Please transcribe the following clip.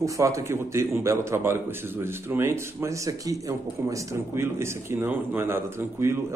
O fato é que eu vou ter um belo trabalho com esses dois instrumentos, mas esse aqui é um pouco mais tranquilo, esse aqui não é nada tranquilo. É